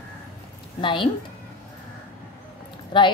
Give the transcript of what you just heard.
Ninth, write.